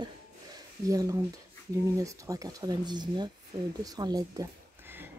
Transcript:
Guirlande lumineuse 3,99, 200 LED.